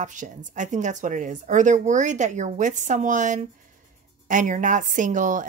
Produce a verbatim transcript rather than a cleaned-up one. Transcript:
Options. I think that's what it is. Or they're worried that you're with someone and you're not single.